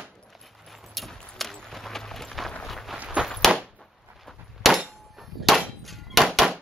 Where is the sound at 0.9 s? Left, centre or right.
Centre.